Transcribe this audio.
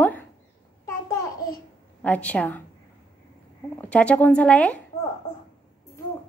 अच्छा, चाचा कौन सा लाए?